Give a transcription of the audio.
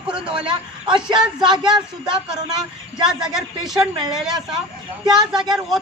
करून दवरल्या. अशा जाग्यार सुद्दां करोना ज्या जाग्यार पेशंट मेळ्ळेले आसा त्या जाग्यार.